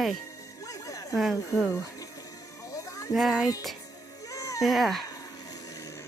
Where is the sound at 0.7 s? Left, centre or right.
Left.